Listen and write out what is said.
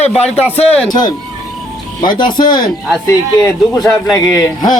বাড়িতে আছেন? বাড়িতে আছেন? আছি। কে, দুকু সাহেব নাকি? হ্যাঁ।